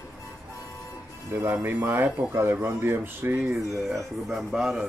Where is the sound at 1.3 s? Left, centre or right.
Right.